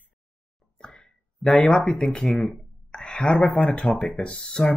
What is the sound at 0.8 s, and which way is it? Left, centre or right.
A woman's voice, centre.